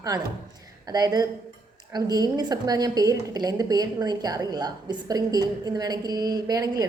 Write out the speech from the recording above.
ആണ്. അതായത് ആ ഗെയിമിന് സത്യം പറഞ്ഞാൽ ഞാൻ പേരിട്ടിട്ടില്ല, എന്ത് പേരിടണമെന്ന് എനിക്കറിയില്ല. വിസ്പറിങ് ഗെയിം എന്ന് വേണമെങ്കിൽ.